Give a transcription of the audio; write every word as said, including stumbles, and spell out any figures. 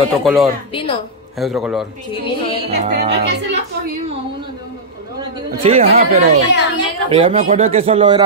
Otro color. Vino. Es otro color. Sí, vino. Ah. Es que se los cogimos uno de uno color. Sí, ajá, pero, pero yo me acuerdo que solo era.